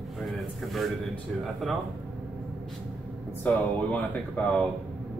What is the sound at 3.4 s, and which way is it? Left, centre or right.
Speech, left.